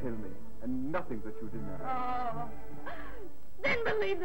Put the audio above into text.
Tell me, and nothing that you deny. Oh, then believe.